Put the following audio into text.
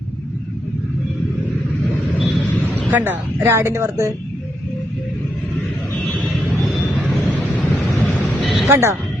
കണ്ട ഒരാടിന്റെ പുറത്ത് കണ്ട.